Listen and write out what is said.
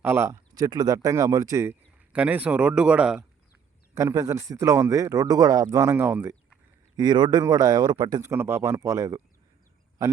అలా చెట్లు దట్టంగా మొలిచి కనీసం రోడ్డు కూడా కనిపించని స్థితిలో ఉంది. రోడ్డు కూడా అధ్వానంగా ఉంది. ఈ రోడ్డును కూడా ఎవరు పట్టించుకున్న పాపాన పోలేదు.